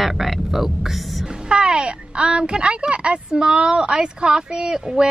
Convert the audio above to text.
That right, folks. Hi, can I get a small iced coffee